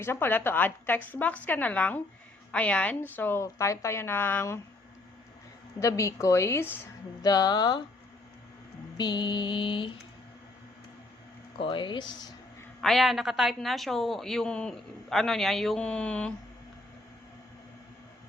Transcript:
Example, ito, add text box ka na lang. Ayan. So, type tayo ng The Bikoys. The Bikoys. Ayan, nakatype na. So, yung, ano niya, yung